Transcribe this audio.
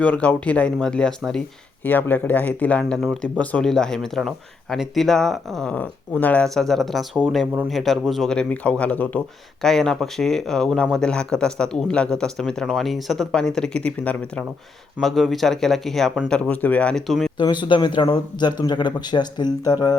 Pure गावठी लाईनमधली असणारी ही आपल्याकडे आहे. तिला अंड्यांवरती बसवलेलं आहे मित्रांनो. आणि तिला उन्हाळ्याचा जरा त्रास होऊ नये म्हणून हे टरबूज वगैरे मी खाऊ घालत होतो. काय आहे ना, पक्षी उन्हामध्ये लाकत असतात, ऊन लागत असतं मित्रांनो, आणि सतत पाणी तरी किती पिणार मित्रांनो. मग विचार केला की हे आपण टरबूज देऊया. आणि तुम्हीसुद्धा मित्रांनो, जर तुमच्याकडे पक्षी असतील तर.